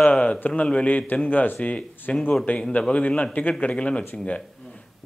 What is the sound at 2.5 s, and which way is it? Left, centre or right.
Speech, left.